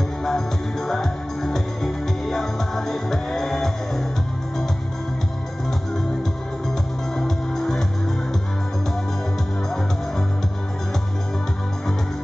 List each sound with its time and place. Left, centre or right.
0.2 s music: centre
7.2 s music: centre